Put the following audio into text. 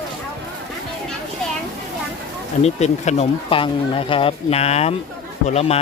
อันนี้เป็นขนมปังนะครับ น้ำผลไม้